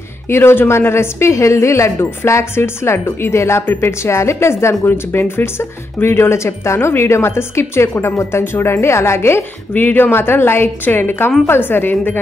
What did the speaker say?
ఈరోజు మన recipe healthy laddu, flax seeds laddu. ఇది ఎలా ప్రిపేర్ చేయాలి ప్లస్ దాని గురించి బెనిఫిట్స్ వీడియోలో చెప్తాను. వీడియో మాత్రం స్కిప్ చేయకుండా మొత్తం చూడండి. అలాగే వీడియో మాత్రం లైక్ చేయండి కంపల్సరీ, ఎందుకంటే.